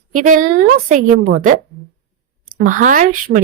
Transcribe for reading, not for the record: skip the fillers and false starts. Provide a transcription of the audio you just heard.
இதெல்லாம் செய்யும் போது மகாலட்சுமி.